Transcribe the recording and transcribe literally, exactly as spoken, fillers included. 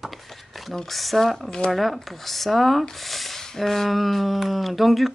Donc ça, voilà pour ça. Euh, donc du